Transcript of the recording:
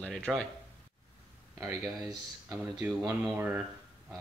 Let it dry. Alright guys, I'm gonna do one more.